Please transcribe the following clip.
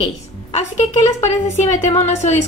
Case. Así que, ¿qué les parece si metemos nuestro disco?